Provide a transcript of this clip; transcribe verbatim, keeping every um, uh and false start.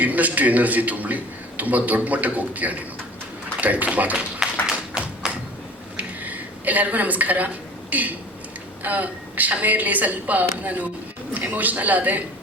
ಇನ್ನಷ್ಟು ಎನರ್ಜಿ ತುಂಬಲಿ, ತುಂಬ ದೊಡ್ಡ ಮಟ್ಟಕ್ಕೆ ಹೋಗ್ತೀಯ ನೀನು. Thank you. ಮಾತಾಡ. ಎಲ್ಲರಿಗೂ ನಮಸ್ಕಾರ. ಆ, ಕ್ಷಮೆ ಇರಲಿ, ಸ್ವಲ್ಪ ನಾನು ಎಮೋಷ್ನಲ್ ಆದೆ.